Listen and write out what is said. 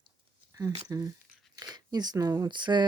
Угу. І знову це.